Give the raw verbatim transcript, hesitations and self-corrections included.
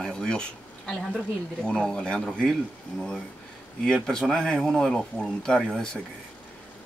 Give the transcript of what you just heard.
Odioso. Alejandro Gil, director. Uno, Alejandro Gil, uno de, y el personaje es uno de los voluntarios ese que,